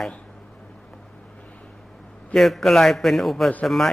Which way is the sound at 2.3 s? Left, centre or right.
Centre.